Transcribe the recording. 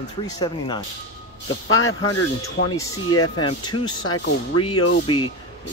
379. The 520 CFM 2-cycle Ryobi.